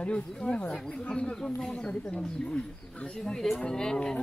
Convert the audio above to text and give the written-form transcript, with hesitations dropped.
ね、ほら、そんなものが出たのに。渋いですね。